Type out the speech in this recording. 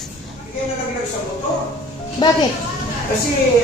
Hindi kayo nalaglag sa motor. Bakit? Kasi.